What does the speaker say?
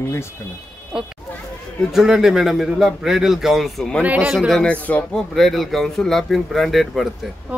English colour. ಇದು చూడండి madam, ಇದೆಲ್ಲ ಬ್ರೈಡಲ್ ಗೌನ್ಸ್. ಮನ್ ಪಸಂದ್ next shop bridal gowns, lapping branded ಬರುತ್ತೆ.